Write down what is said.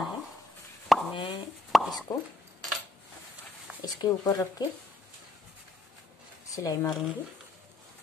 है। मैं इसको इसके ऊपर रख के सिलाई मारूंगी।